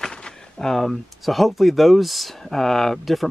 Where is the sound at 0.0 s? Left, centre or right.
Left.